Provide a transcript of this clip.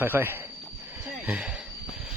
ค่อยๆ